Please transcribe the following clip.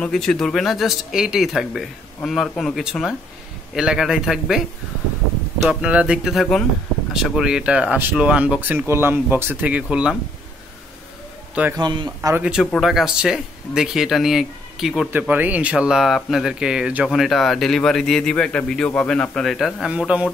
কিছু ধরবে না, জাস্ট এইটাই থাকবে, অন্য আর কোনো কিছু না, এলাকাটাই থাকবে। তো আপনারা দেখতে থাকুন, আশা করি এটা আসলো, আনবক্সিং করলাম, বক্সে থেকে খুললাম। তো এখন আরও কিছু প্রোডাক্ট আসছে, দেখি এটা নিয়ে কি করতে পারি। ইনশাল্লাহ আপনাদেরকে যখন এটা ডেলিভারি দিয়ে দিবে একটা ভিডিও পাবেন আপনারা এটার। আমি মোটামুটি।